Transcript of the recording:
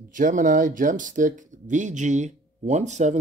Gemini Gemstik VG17.